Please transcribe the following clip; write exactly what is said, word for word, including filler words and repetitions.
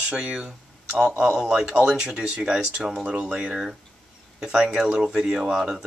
Show you, I'll, I'll like, I'll introduce you guys to him a little later if I can get a little video out of